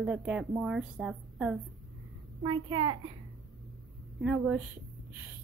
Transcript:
Look at more stuff of my cat, and I'll go.